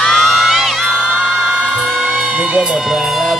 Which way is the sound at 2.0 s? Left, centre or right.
Centre.